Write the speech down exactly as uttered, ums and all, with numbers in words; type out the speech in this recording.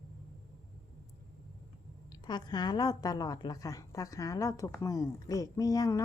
ทักหาเล่าตลอดล่ะค่ะ ทักหาเล่าทุกมือเลขมียังเนาะ